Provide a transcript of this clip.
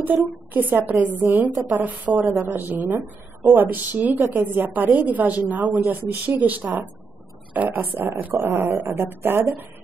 Útero, que se apresenta para fora da vagina, ou a bexiga, quer dizer, a parede vaginal, onde a bexiga está adaptada.